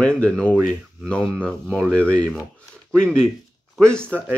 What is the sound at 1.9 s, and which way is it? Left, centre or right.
Speech, right.